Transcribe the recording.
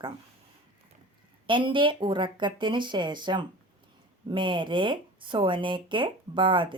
എന്റെ ഉറക്കത്തിന് ശേഷം. മേരെ സോനെ കെ ബാദ്.